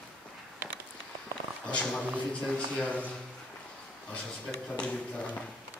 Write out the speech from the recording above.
Vaša magnificencia, vaša spektabilita,